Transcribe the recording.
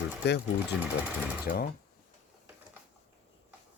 때 후진 버튼이죠.